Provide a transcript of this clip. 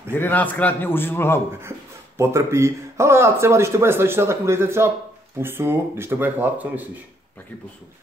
11krát mě uříznul hlavu. Potrpí. Hele, a třeba když to bude slečna, tak mu dejte třeba pusu. Když to bude chlap, co myslíš? Taky pusu.